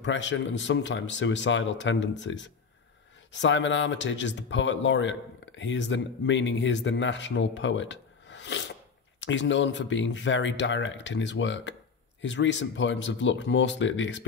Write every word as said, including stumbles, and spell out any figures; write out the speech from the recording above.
Depression and sometimes suicidal tendencies. Simon Armitage is the poet laureate. He is the meaning he is the national poet. He's known for being very direct in his work. His recent poems have looked mostly at the experience.